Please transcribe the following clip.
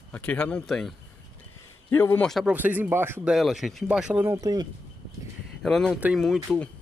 Aqui já não tem. E eu vou mostrar pra vocês embaixo dela, gente. Embaixo ela não tem muito.